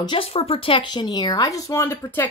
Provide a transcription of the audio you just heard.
Just for protection here. I just wanted to protect.